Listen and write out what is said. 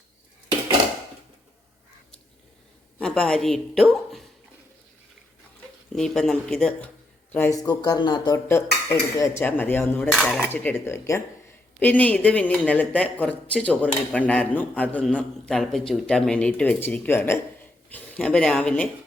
അപ്പോൾ അരി ഇട്ടു. ഇനിയിപ്പം നമുക്കിത് റൈസ് കുക്കറിനകത്തോട്ട് എടുത്ത് വെച്ചാൽ മതി. ഒന്നുകൂടെ തിളച്ചിട്ട് എടുത്ത് വയ്ക്കാം. പിന്നെ ഇത് പിന്നെ ഇന്നലത്തെ കുറച്ച് ചോറിരിപ്പുണ്ടായിരുന്നു, അതൊന്ന് തിളപ്പിച്ച് ഊറ്റാൻ വേണ്ടിയിട്ട് വെച്ചിരിക്കുവാണ്. അപ്പോൾ രാവിലെ.